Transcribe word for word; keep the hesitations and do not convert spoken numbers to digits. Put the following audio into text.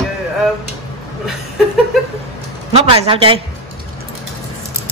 Um, Móc là sao chị?